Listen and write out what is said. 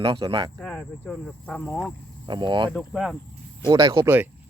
เนาะส่วนมาก ใช่ไปจนกับปลาหมอ ปลาหมอ ปลาดุกบ้าง โอ้ได้ครบเลย